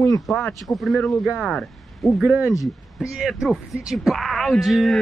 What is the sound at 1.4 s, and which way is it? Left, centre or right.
Speech, centre.